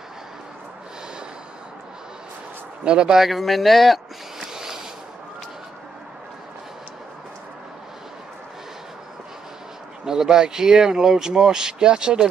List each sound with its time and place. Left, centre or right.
2.8 s speech: right
3.2 s speech: centre
4.6 s a sound: centre
10.0 s speech: centre